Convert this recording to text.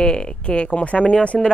Que como se han venido haciendo.